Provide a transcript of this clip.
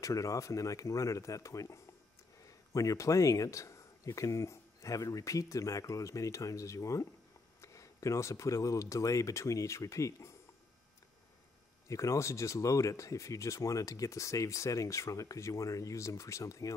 Turn it off, and then I can run it at that point. When you're playing it, you can have it repeat the macro as many times as you want. You can also put a little delay between each repeat. You can also just load it if you just wanted to get the saved settings from it because you want to use them for something else.